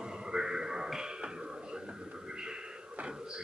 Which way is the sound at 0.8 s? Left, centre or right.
Centre.